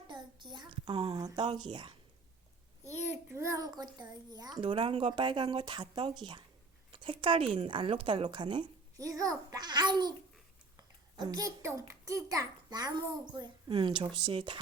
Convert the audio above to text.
떡이야? 어, 떡이야. 이거 노란 거 떡이야? 노란 거, 빨간 거 다 떡이야. 색깔이 알록달록하네. 이거 많이 여기 또 없지다 남은 거야. 응, 접시 다.